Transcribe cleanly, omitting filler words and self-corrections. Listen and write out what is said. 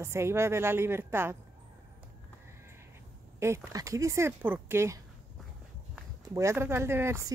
Ceiba de la Libertad. Aquí dice por qué. Voy a tratar de ver si